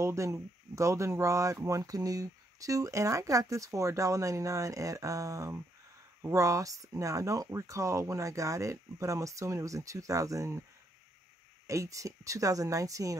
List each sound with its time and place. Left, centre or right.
0.0 s speech: right
11.6 s speech: right